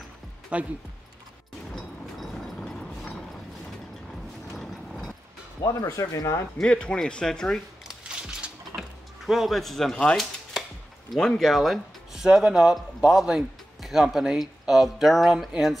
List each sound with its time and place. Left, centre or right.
0.5 s speech: centre
1.8 s vehicle: centre
4.5 s mechanisms: centre
5.6 s speech: left
6.6 s speech: centre
7.9 s a sound: centre
9.2 s speech: centre